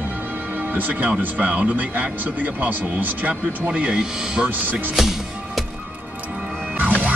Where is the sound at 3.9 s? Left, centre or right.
Centre.